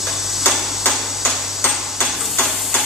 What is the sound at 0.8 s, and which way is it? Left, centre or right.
Hammer, left.